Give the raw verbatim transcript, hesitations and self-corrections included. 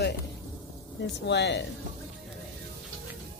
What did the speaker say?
It's wet.